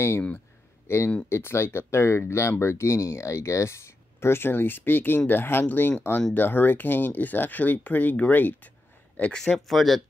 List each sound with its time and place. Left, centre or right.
0.8 s speech: left; by 9.4 s centre
9.7 s speech: centre